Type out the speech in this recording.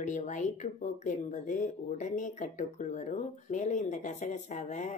வயிற்றுப்போக்கு என்பது உடனே கட்டுக்குள் வரும். மேலும் இந்த கசகசாவை